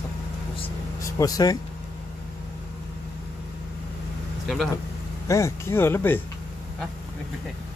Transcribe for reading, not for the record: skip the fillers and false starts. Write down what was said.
10 sen. 19. Eh, kira lebih. Ha? Lebih.